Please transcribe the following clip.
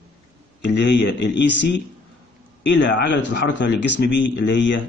اللي هي ال AC إلى عجلة الحركة للجسم B اللي هي.